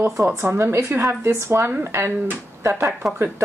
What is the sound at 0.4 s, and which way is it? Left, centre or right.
Speech, right.